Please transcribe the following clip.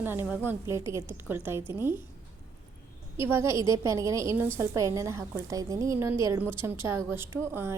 ನಾನಿವಾಗ ಒಂದು ಪ್ಲೇಟಿಗೆ ಎತ್ತಿಟ್ಕೊಳ್ತಾ ಇದ್ದೀನಿ. ಇವಾಗ ಇದೇ ಪ್ಯಾನ್ಗೆ ಇನ್ನೊಂದು ಸ್ವಲ್ಪ ಎಣ್ಣೆನ ಹಾಕ್ಕೊಳ್ತಾ ಇದ್ದೀನಿ. ಇನ್ನೊಂದು 2-3 ಚಮಚ ಆಗುವಷ್ಟು.